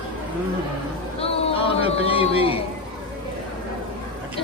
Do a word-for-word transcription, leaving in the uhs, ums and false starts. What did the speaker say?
Mm-hmm. Oh, the baby.